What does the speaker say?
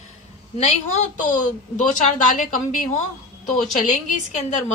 नहीं हो तो 2-4 दालें कम भी हो तो चलेंगी इसके अंदर।